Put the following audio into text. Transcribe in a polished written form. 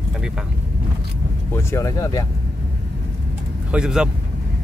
Đang đi vào. Buổi chiều này rất là đẹp, hơi râm râm.